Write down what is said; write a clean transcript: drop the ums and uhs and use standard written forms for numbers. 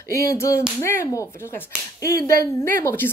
In the name of Jesus Christ. In the name of Jesus.